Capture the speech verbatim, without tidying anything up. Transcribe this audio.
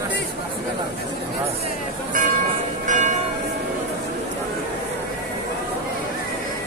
(no speech)